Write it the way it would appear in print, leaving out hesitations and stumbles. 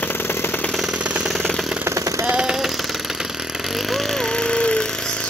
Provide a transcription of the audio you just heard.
Goes. Here he goes.